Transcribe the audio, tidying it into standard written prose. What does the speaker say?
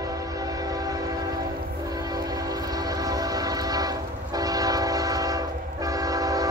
(no speech)